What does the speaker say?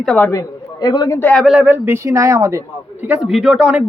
নিতে পারবেন। এগুলো কিন্তু অ্যাভেলেবেল বেশি নাই আমাদের, ঠিক আছে? ভিডিওটা অনেক।